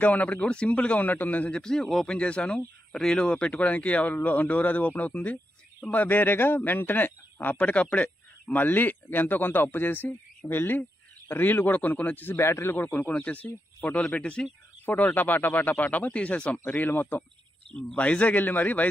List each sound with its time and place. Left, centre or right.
0.0 s a man's voice: left
1.6 s a man's voice: centre
2.1 s a man's voice: centre
12.4 s speech: left
12.7 s a man's voice: left
14.9 s a man's voice: left